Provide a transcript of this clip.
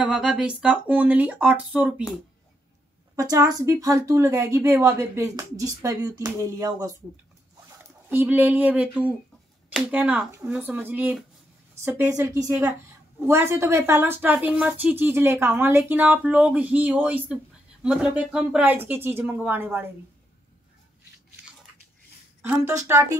रहेगा बे इसका ओनली 800 रुपये। 50 भी फालतू लगाएगी बे वा बेबे जिस पे भी उती ले लिया होगा सूट। ईब ले लिए बे तू, ठीक है ना, न्यू समझ लिए स्पेशल किसी का। वैसे तो वे पहला स्टार्टिंग में अच्छी चीज लेकर आवा, लेकिन आप लोग ही हो इस मतलब के कम प्राइस की चीज मंगवाने वाले भी। हम तो स्टार्टिंग।